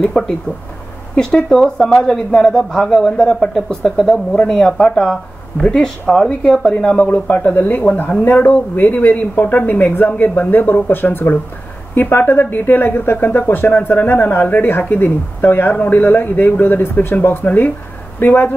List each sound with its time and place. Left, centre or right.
0.2 s speech: centre
7.2 s speech: left